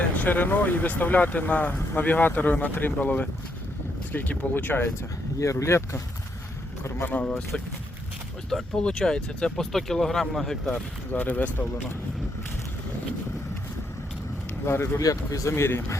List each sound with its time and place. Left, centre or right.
0.2 s speech: left
5.4 s speech: left
7.0 s speech: left
7.3 s speech: left
8.7 s speech: centre
11.1 s speech: left
14.6 s speech: left
14.9 s speech: left